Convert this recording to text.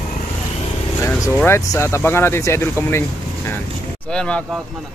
Ayan, so right, tabangan natin si Idol Kamuning. Ayan. So ayan mga ka-Outman.